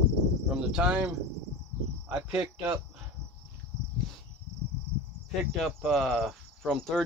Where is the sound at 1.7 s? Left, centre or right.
Left.